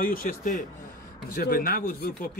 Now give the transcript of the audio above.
Już jest ty, żeby nawóz był po.